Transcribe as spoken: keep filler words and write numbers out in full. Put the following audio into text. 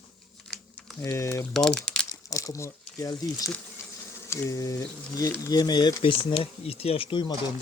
E, bal akımı geldiği için e, yemeğe, besine ihtiyaç duymadığında.